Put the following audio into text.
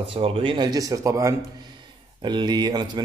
49. الجسر طبعا اللي أنا.